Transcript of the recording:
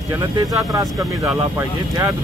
जनतेचा त्रास कमी झाला पाहिजे त्या.